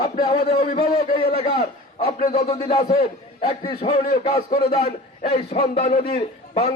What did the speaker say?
আপনি আমাদের অভিভাবক এই এলাকার, আপনি যতদিন আছেন একটি স্মরণীয় কাজ করে দেন এই সন্ধ্যা নদীর।